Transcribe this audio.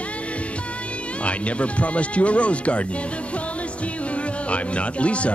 I Never Promised You a Rose Garden. I'm Not Lisa.